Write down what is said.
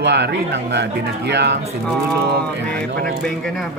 Ng Dinagyang, Sinulog, and may ano. Panagbenga na.